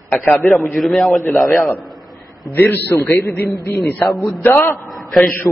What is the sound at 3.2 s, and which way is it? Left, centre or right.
Speech, left.